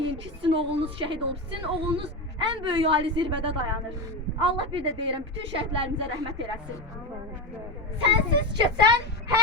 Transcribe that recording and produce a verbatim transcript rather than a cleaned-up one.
Ki, sizin oğlunuz şəhid olub, sizin oğlunuz ən böyük ali zirvədə dayanır. Allah bir də deyirəm, bütün şəhidlərimizə rəhmət eləsin. Sənsiz keçən.